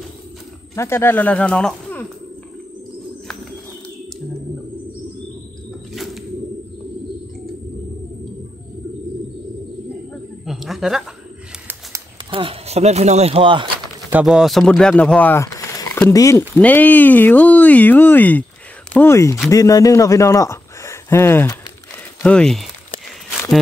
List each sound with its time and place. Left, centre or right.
0.7 s speech: centre
10.4 s a sound: centre
12.3 s speech: right
14.1 s speech: centre